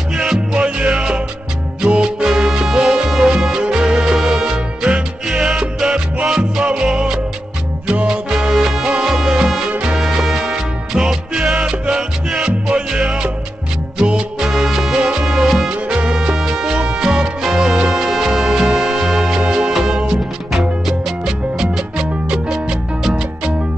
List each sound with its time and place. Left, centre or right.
0.1 s music: centre
0.7 s music: right; by 3.3 s centre
3.3 s music: centre
8.3 s music: centre
15.9 s music: centre